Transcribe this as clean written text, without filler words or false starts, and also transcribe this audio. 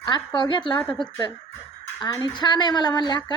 आत पाव घेतला होता फक्त आणि छान आहे मला म्हणले अक्का.